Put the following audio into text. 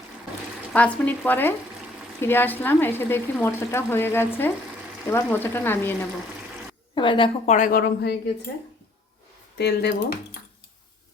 5 minute পরে ফিরে আসলাম, এসে দেখি মোচাটা হয়ে গেছে। এবার মোচাটা নামিয়ে নেব। এবার দেখো কড়াই গরম হয়ে গেছে, তেল দেব।